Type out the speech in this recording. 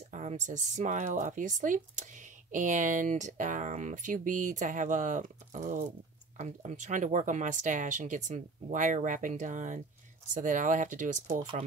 It says smile, obviously. And a few beads. I have a little, I'm trying to work on my stash and get some wire wrapping done so that all I have to do is pull from.